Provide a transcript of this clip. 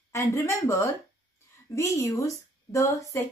And remember, we use the